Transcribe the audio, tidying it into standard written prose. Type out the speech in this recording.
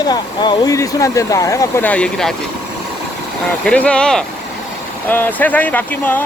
오일이 순환된다 해갖고 내가 얘기를 하지. 그래서 세상이 바뀌면.